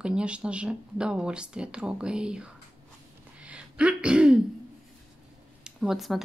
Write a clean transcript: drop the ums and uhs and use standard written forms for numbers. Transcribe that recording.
Конечно же, удовольствие, трогая их. Вот, смотрите.